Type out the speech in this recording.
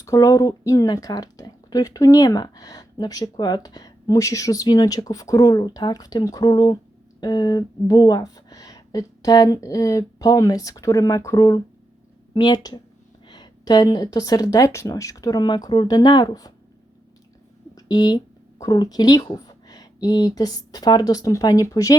Koloru inne karty, których tu nie ma. Na przykład musisz rozwinąć jako w królu, tak? W tym królu buław. Ten pomysł, który ma król mieczy. To serdeczność, którą ma król denarów i król kielichów. I to twardo stąpanie po ziemi.